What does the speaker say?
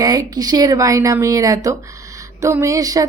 কিসের বায়না মেয়ের এত। তো মেয়ের সাথে।